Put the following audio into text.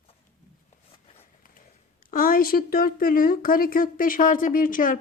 A eşit 4 bölü karekök 5 artı 1 çarpı.